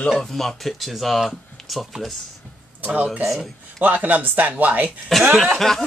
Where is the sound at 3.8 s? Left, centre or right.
Right.